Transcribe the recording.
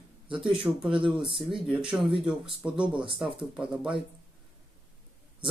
За те, що ви передивилися це відео. Якщо вам відео сподобалось, ставте вподобайку.